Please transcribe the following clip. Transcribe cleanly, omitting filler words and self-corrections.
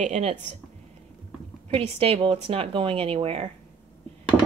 And it's pretty stable. It's not going anywhere.